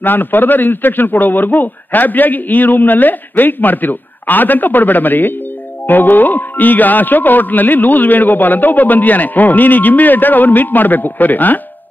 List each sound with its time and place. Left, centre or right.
0.0 s speech: left